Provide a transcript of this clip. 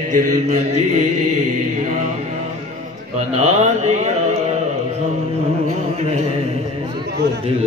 दिल मदीना बना लिया हमने, तो दिल।